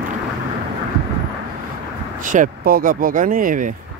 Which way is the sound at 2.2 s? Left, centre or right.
Right.